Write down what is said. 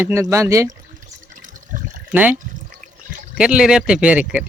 બાંધીએ નહીં? કેટલી રેતી ફેરી કરી?